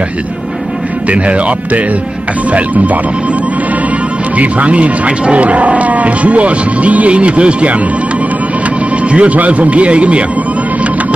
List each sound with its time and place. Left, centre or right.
1.1 s speech: right
4.4 s speech: right
9.1 s speech: right